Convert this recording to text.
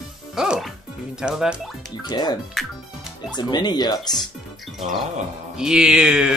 Oh, you can title that? You can. It's a mini Yucks. Ah. Ew.